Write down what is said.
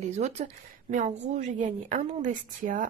Les autres. Mais en gros, j'ai gagné un don d'Estia.